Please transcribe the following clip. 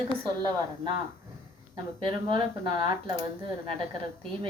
எதுக்கு சொல்ல வரேன்னா, நம்ம பெரும்பாலும் இப்போ நாட்டில் வந்து நடக்கிற தீமை.